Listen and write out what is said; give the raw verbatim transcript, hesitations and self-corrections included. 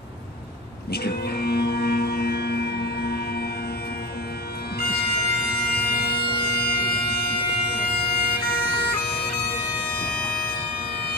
Mister